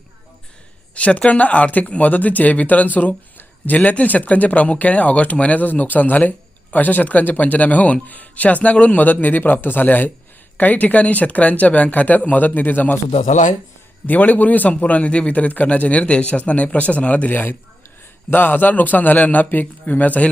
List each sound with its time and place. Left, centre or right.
0.9 s speech: left
14.1 s speech: left